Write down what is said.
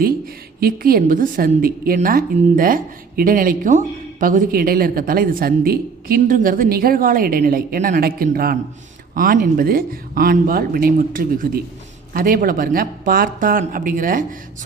இக்கு என்பது சந்தி. ஏன்னா இந்த இடைநிலைக்கும் பகுதிக்கு இடையில இருக்கிறதால இது சந்தி. கின்றுங்கிறது நிகழ்கால இடைநிலை, ஏன்னா நடக்கின்றான். ஆண் என்பது ஆண்பால் வினைமுற்று விகுதி. அதே போல் பாருங்கள், பார்த்தான் அப்படிங்கிற.